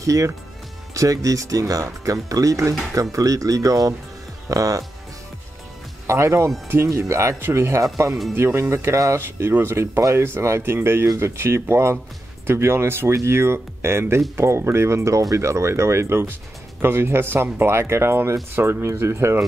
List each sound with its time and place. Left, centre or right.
0.0 s speech: right
6.0 s speech: right